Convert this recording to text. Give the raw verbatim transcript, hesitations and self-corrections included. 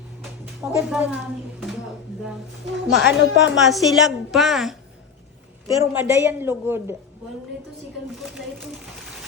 Maganda. Maano pa, masilag pa. Pero madayan lugod. Buwan na ito, second boot na ito.